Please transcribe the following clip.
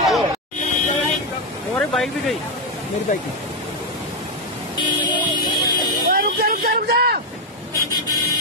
तुम्हारी बाइक भी गई, मेरी बाइक। रुक जा रुक जा रुक जा।